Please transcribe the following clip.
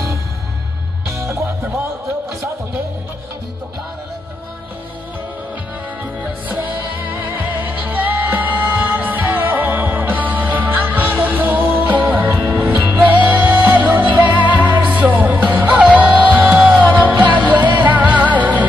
E quante volte ho pensato a te di toccare le tue mani, tu che sei diverso, almeno tu nell'universo, oh, non cambierai.